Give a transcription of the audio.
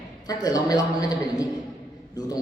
ถ้าเกิดเราไม่ล็อกมันก็จะเป็นอย่างนี้ ดูตรง